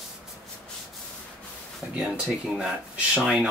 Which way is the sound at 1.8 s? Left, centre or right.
Right.